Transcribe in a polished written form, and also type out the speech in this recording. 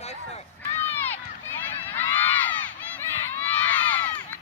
Go for it.